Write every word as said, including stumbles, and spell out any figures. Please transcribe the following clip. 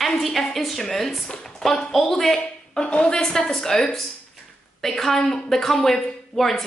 M D F Instruments, on all their on all their stethoscopes, they come they come with warranty.